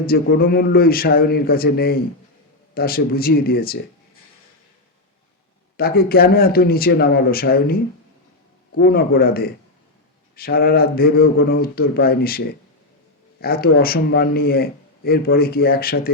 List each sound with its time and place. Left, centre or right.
0.0 s a man's voice: left
5.7 s a man's voice: left
13.4 s a man's voice: left